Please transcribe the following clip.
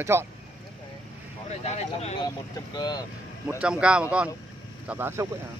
Chọn 100k. 100k một con. Cả giá sốc ấy hả?